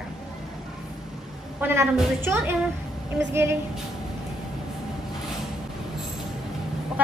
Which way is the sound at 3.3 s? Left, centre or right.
Centre.